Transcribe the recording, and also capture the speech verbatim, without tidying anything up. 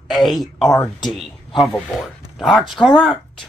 A R D. Hoverboard. That's correct!